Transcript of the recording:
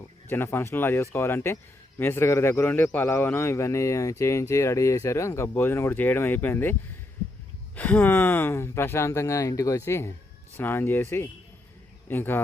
చిన్న ఫంక్షన్లా చేసుకోవాలంటే మేస్త్రి గారి దగ్గర ఉండి పలావనం ఇవన్నీ చేయించి రెడీ చేశారు. ఇంకా భోజనం కూడా చేయడం అయిపోయింది. ప్రశాంతంగా ఇంటికి వచ్చి స్నానం చేసి ఇంకా.